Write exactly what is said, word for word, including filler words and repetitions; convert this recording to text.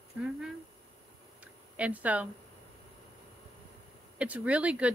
Mm-hmm. And so it's really good.